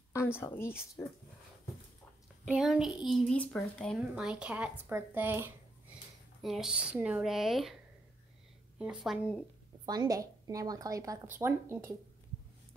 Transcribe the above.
Until Easter. And Evie's birthday, my cat's birthday, and a snow day, and a fun, fun day. And I want Call Black Ops 1 and 2.